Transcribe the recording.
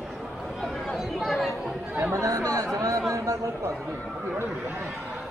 Siamo andati a prendere qualcosa, prima.